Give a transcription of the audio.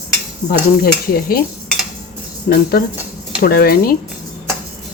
भाजून घ्यायची आहे. नंतर थोड्या वेळाने.